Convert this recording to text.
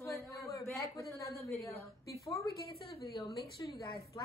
And we're back with another video. Before we get into the video, make sure you guys like,